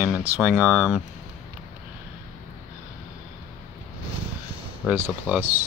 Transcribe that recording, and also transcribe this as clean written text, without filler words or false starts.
And swing arm. Rizta Plus.